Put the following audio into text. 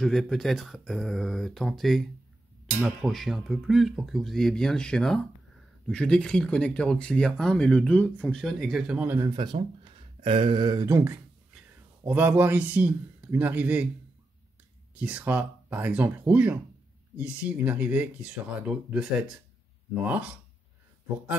Je vais peut-être tenter de m'approcher un peu plus pour que vous ayez bien le schéma. Donc, je décris le connecteur auxiliaire 1, mais le 2 fonctionne exactement de la même façon. Donc, on va avoir ici une arrivée qui sera par exemple rouge. Ici, une arrivée qui sera de fait noire. Pour